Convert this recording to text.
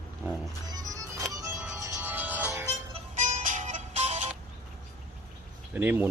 ตัวนี้หมุน